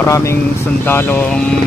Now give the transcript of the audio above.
Maraming sundalong.